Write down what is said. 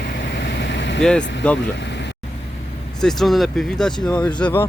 Jest dobrze. Z tej strony lepiej widać, ile mamy drzewa.